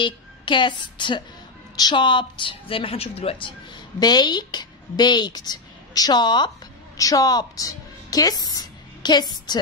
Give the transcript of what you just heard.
Kissed، chopped، زي ما هنشوف دلوقتي. Bake، baked، chop، chopped، kiss، kissed.